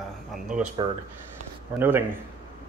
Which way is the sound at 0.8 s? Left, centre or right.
Centre.